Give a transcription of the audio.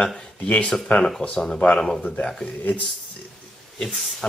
The Ace of Pentacles on the bottom of the deck. It's